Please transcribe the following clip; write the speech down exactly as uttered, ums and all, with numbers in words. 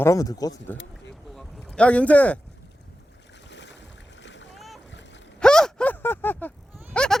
바로 하면 될 것 같은데. 야, 김태.